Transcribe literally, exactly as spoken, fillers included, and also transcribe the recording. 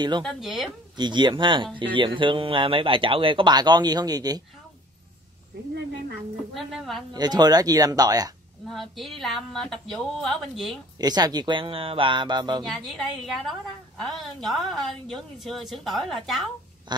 Luôn. Tên Diễm. Chị Diễm ha. Chị Diễm thương mấy bà cháu ghê. Có bà con gì không gì chị? Không. Lên đây mà người lên đây mà. Vậy thôi đó chị làm tội à? Chị đi làm tập vụ ở bệnh viện. Vậy sao chị quen bà bà bà? Nhà chị đây thì ra đó đó, ở nhỏ dưỡng xưởng tỏi là cháu.